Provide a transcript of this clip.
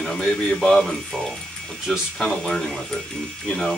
Maybe a bobbin full of just kind of learning with it. And, you know,